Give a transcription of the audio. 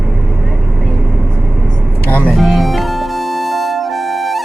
Ating Panginoong Kristo. Amen.